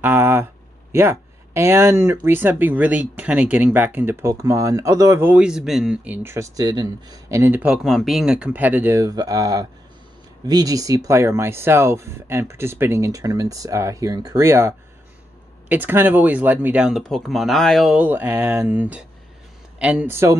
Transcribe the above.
Yeah. And recently I've been really kind of getting back into Pokemon, although I've always been interested and into Pokemon, being a competitive VGC player myself and participating in tournaments here in Korea. It's kind of always led me down the Pokemon aisle, and so